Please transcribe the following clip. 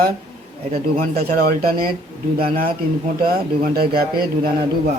এটা 2 ঘন্টা ছাড়া অল্টারনেট, 2 দানা 3 ফোঁটা, 2 ঘন্টার গ্যাপে 2 দানা দুবার।